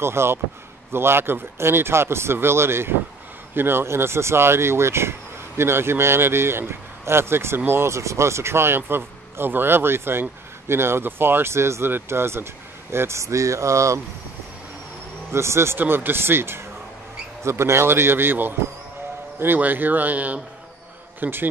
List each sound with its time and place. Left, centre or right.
0.0 s a man's voice: right
7.9 s speech: right
11.5 s a man's voice: right
13.2 s speech: right
15.3 s a man's voice: right
15.8 s speech: right
17.4 s a man's voice: right
21.2 s a man's voice: right